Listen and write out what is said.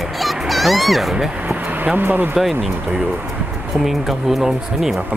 名護市にあるね、やんばるダイニングという古民家風のお店に今から。